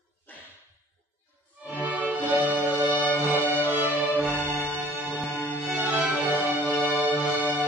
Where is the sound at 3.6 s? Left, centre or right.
Right.